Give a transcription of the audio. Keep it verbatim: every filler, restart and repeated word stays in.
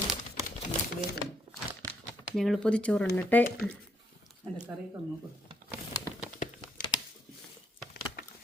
ഞങ്ങൾ പൊതിച്ചോറുണ്ണട്ടെ. എന്റെ കറിയൊക്കെ നോക്ക്.